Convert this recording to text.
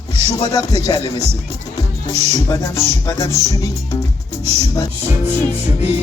Şubadap tekerlemesi. Şubadap şubadap şubi. Şubadap şup şup şubi.